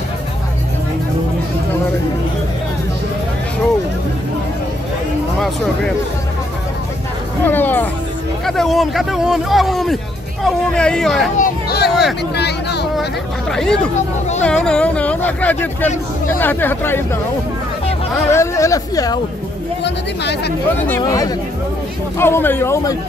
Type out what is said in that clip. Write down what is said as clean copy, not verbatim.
Galera aí. Show. Márcio Eventos. Olha lá. Cadê o homem? Cadê o homem? Olha o homem. Olha o homem aí, olha. Olha o homem traindo. Tá traindo? Não, não, não. Não acredito que ele não esteja traindo, não. Não, ele é fiel. Anda demais aqui. Anda demais aqui. Olha o homem aí, olha o homem aí.